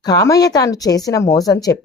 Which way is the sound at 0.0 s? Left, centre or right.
Centre.